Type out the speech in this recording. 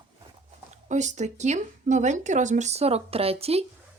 Ось такі новенький, розмір 43.